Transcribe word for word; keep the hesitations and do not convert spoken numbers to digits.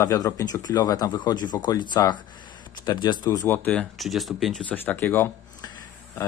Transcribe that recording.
Wiadro pięciokilowe tam wychodzi w okolicach czterdziestu złotych, trzydziestu pięciu, coś takiego.